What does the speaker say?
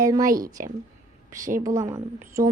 Elma yiyeceğim. Bir şey bulamadım.